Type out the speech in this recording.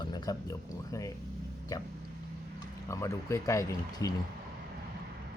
นะครับ เดี๋ยวผมให้จับ เอามาดูใกล้ๆกันอีกทีหนึ่ง